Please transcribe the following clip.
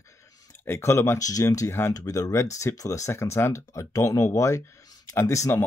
A color match GMT hand with a red tip for the seconds hand. I don't know why. And this is not my